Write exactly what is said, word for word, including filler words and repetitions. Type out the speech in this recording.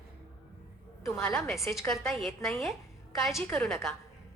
तुम्हाला मेसेज करता येत नाहीये? काळजी करू नका.